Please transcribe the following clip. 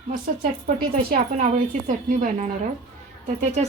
मस्त चटपटीत अशी आपण आवळ्याची चटणी बनवणार आहोत. तर त्याच्या